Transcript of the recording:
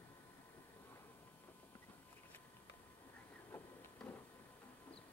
(no speech)